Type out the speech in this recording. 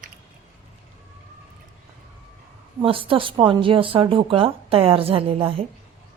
मस्त स्पॉन्जी असा ढोकळा तयार झालेला आहे.